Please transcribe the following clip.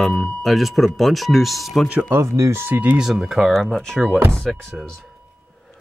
I just put a bunch of new CDs in the car. I'm not sure what 6 is.